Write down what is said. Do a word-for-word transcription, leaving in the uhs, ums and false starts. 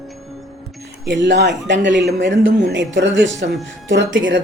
எல்லா இடங்களிலும் இருந்தும் உன்னை துரதிருஷ்டம் துரத்துகிறது.